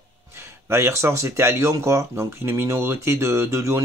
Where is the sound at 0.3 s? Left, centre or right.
Right.